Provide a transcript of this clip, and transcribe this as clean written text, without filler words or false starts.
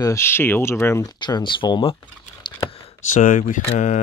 A shield around the transformer. So we have.